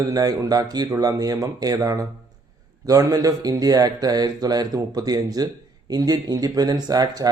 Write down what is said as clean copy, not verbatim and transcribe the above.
ഉണ്ടാക്കിയിട്ടുള്ള നിയമം ഏതാണ്? Government of India Act 1935, Indian Independence Act.